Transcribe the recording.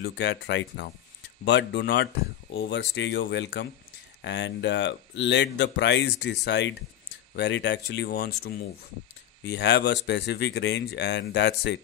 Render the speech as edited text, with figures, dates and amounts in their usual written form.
Look at right now. But do not overstay your welcome and let the price decide where it actually wants to move. We have a specific range and that's it.